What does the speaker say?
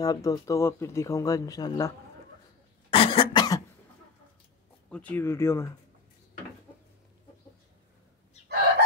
आप दोस्तों को फिर दिखाऊंगा इंशाल्लाह कुछ ही वीडियो में।